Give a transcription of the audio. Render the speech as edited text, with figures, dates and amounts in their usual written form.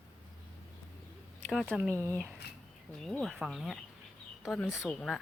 ก็จะมี โอ้ฝั่งเนี้ย ต้นมันสูงละ